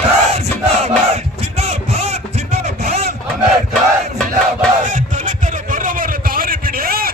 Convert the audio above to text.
ಜಿಂದಾಬಾದ್, ಜಿಂದಾಬಾದ್, ಜಿಂದಾಬಾದ್. ದಲಿತರು ಬರುವರು ದಾರಿ ಬಿಡಿ.